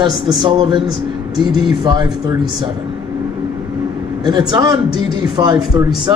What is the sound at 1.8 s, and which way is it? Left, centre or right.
Speech, centre.